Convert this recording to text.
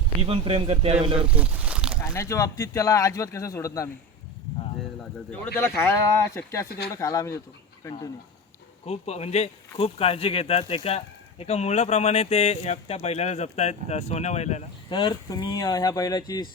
ती पण प्रेम करते या बैलावर खूप. खाण्याच्या बाबतीत त्याला अजिबात कसं सोडत नाही आम्ही. जेवढं त्याला खायला शक्य असतं तेवढं खायला आम्ही देतो कंटिन्यू. खूप म्हणजे खूप काळजी घेतात. एका एका मुलाप्रमाणे ते त्या बैलाला जपतायत, सोन्या बैलाला. तर तुम्ही ह्या बैलाची.